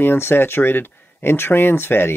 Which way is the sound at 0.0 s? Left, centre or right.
Left.